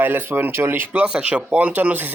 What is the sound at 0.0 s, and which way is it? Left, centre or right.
Speech, right.